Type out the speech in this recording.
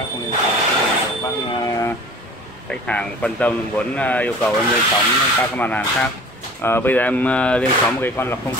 Không lên sóng, bác khách hàng quan tâm muốn yêu cầu em lên sóng các mặt hàng khác. Bây giờ em lên sóng một cái con lọc không.